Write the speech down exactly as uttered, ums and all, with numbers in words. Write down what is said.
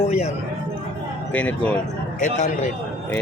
Po yan. Kenneth Gold. eight hundred.